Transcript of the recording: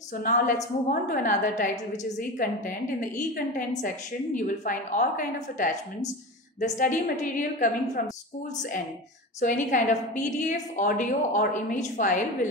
So now let's move on to another title, which is eContent. In the eContent section, you will find all kind of attachments, the study material coming from school's end. So any kind of PDF, audio or image file will